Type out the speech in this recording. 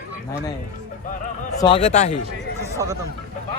नाही नाही, स्वागत आहे. स्वागतम.